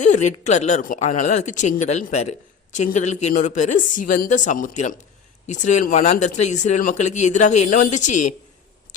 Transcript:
Red கலரில் இருக்கும். அதனால தான் அதுக்கு செங்கடல்னு பேர். செங்கடலுக்கு இன்னொரு பேர் சிவந்த சமுத்திரம். இஸ்ரேல் வனாந்தரத்தில் இஸ்ரேல் மக்களுக்கு எதிராக என்ன வந்துச்சு?